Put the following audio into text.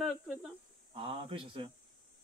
아, 그러셨어요?